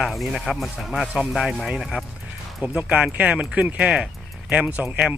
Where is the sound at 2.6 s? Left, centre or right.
Right.